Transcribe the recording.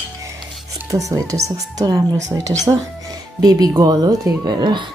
यस्तो स्वेटर छ, कस्तो राम्रो स्वेटर छ। बेबी गर्ल हो, त्यही भएर।